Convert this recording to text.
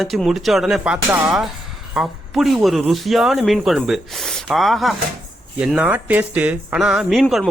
முடிச்ச உடனே பார்த்தா அப்படி ஒரு ருசியான மீன் குழம்பு. ஆஹா, என்ன டேஸ்ட்டு! ஆனால் மீன் குழம்பு.